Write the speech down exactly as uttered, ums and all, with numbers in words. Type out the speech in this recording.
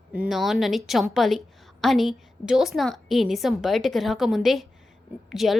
నాన్నని చంపాలి అని జ్యోత్స్న ఈ నిజం బయటకు రాకముందే ఎలా.